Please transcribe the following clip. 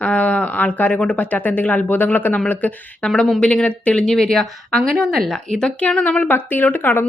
ആൾക്കാരെ കൊണ്ട് പറ്റാത്ത എന്തെങ്കിലും അത്ഭുതങ്ങളൊക്കെ നമ്മൾക്ക് നമ്മുടെ മുമ്പിൽ ഇങ്ങനെ തെളിഞ്ഞു വരിക, അങ്ങനെയൊന്നല്ല. ഇതൊക്കെയാണ് നമ്മൾ ഭക്തിയിലോട്ട് കടന്നു.